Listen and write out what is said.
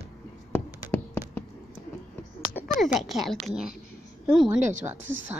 What is that cat looking at? Who wonders what's the